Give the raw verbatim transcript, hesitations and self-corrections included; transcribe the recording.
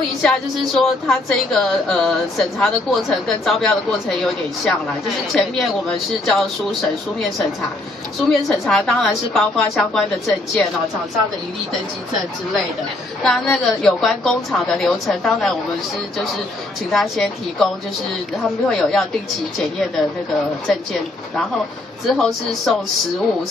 一下，就是说它这个呃审查的过程跟招标的过程有点像啦，就是前面我们是叫书审、书面审查，书面审查当然是包括相关的证件哦，厂商的营利登记证之类的。那那个有关工厂的流程，当然我们是就是请他先提供，就是他们会有要定期检验的那个证件，然后之后是送实物。